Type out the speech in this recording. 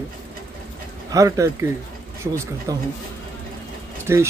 हर type के shows करता हूँ, स्टेज।